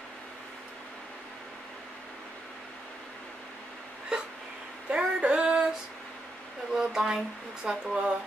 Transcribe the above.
There it is. The little dime looks like a little.